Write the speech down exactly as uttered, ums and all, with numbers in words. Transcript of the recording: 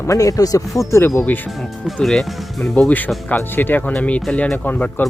মানে এটা হচ্ছে ফুতুরে ভবিষ্যৎ, ফুতুরে মানে ভবিষ্যৎকাল। সেটা এখন আমি ইতালিয়ানে কনভার্ট করব।